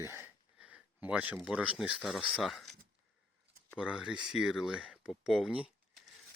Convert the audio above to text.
Бачимо, борошниста роса прогресірили по повній.